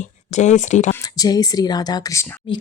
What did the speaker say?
Jai Shri Radhakrishna.